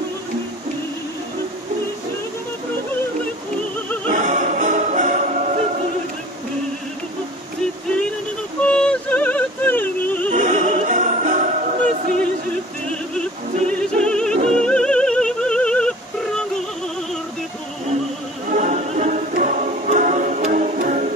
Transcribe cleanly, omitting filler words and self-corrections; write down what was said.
Si je t'aime, si je t'aime, prends garde à toi.